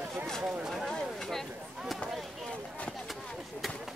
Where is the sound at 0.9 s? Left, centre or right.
Centre.